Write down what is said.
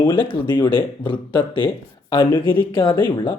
മൂലകൃതിയുടെ വൃത്തത്തെ അനുകരിക്കാതെയുള്ള